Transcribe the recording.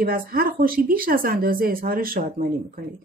و از هر خوشی بیش از اندازه اظهار شادمانی می‌کنید.